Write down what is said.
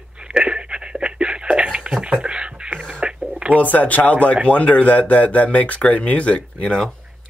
Well, it's that childlike wonder that makes great music, you know?